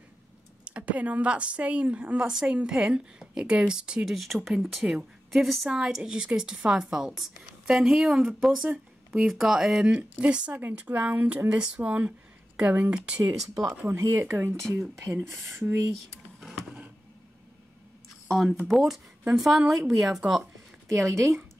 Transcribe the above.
A pin on that same pin, it goes to digital pin 2. The other side, it just goes to 5 volts. Then here on the buzzer, we've got this side going to ground and this one going to, it's a black one here, going to pin 3 on the board. Then finally, we have got the LED.